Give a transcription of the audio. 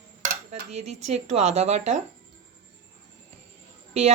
এবার দিয়ে দিচ্ছি একটু আদা বাটা, পেঁয়াজ।